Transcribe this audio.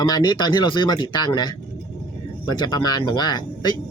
ประมาณนี้ตอนที่เราซื้อมาติดตั้งนะ มันจะประมาณแบบว่าเอ้ย